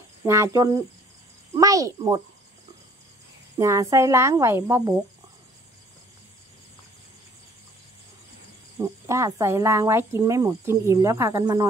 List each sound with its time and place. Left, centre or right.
0.2 s speech: centre
3.5 s speech: centre
8.7 s speech: centre